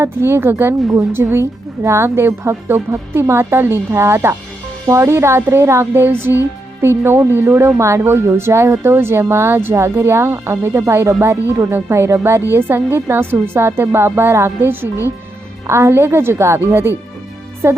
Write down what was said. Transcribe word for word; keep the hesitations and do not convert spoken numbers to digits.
થી ગગન ગુંજવી રામદેવ ભક્તો ભક્તિમાં તલ્લીન થયા હતા. મોડી રાત્રે રામદેવજી પીરનો લીલોડો માંડવો યોજાયો હતો, જેમાં જાગરિયા અમિતભાઈ રબારી, રોનકભાઈ રબારીએ સંગીતના સુર સાથે બાબા રામદેવજીની આહલેખ જગાવી હતી.